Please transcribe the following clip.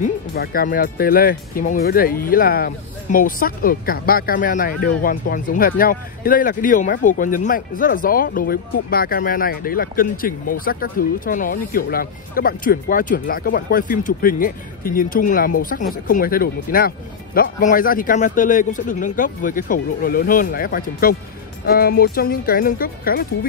Và camera tele thì mọi người có để ý là màu sắc ở cả ba camera này đều hoàn toàn giống hệt nhau. Thì đây là cái điều mà Apple có nhấn mạnh rất là rõ đối với cụm ba camera này, đấy là cân chỉnh màu sắc các thứ cho nó như kiểu là các bạn chuyển qua chuyển lại, các bạn quay phim chụp hình ấy thì nhìn chung là màu sắc nó sẽ không hề thay đổi một tí nào. Đó, và ngoài ra thì camera tele cũng sẽ được nâng cấp với cái khẩu độ lớn hơn là f2.0. Một trong những cái nâng cấp khá là thú vị.